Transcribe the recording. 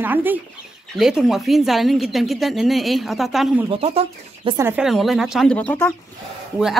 عندي لقيتهم واقفين زعلانين جدا جدا ان أنا إيه قطعت عنهم البطاطا، بس أنا فعلا والله ما عادش عندي بطاطا.